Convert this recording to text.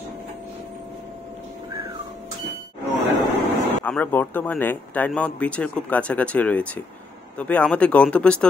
আমরা বর্তমানে টাইনমাউথ বিচের খুব কাছাকাছি রয়েছি, তবে আমাদের গন্তব্যস্থল।